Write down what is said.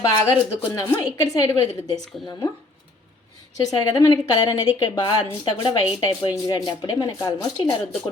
బాగా రుద్దుకుందాము. ఇక్కడ సైడ్ కూడా రుద్దేసుకుందాము. చూసారు కదా, మనకి కలర్ అనేది ఇక్కడ బాగా అంతా కూడా వైట్ అయిపోయింది చూడండి. అప్పుడే మనకి ఆల్మోస్ట్ ఇలా.